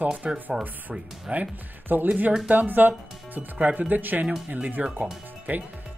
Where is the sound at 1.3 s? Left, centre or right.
Right.